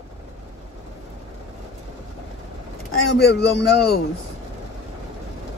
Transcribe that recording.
I ain't gonna be able to blow my nose.